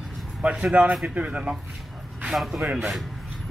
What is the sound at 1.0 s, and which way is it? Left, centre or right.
Speech, right.